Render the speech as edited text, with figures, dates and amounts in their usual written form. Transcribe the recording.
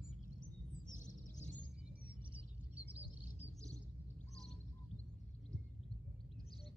(no speech)